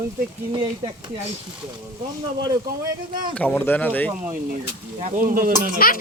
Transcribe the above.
কিনে এইটা আনছি। কম না বাড়ে, কম হয়ে গেছে না? কামড় দেয় না দেই। কম হয়নি। কম দেবে না।